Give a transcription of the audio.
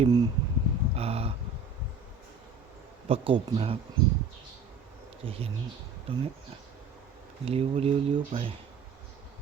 ม ประกบนะครับ จะเห็นตรงนี้ เลี้ยวเลี้ยวเลี้ยวไป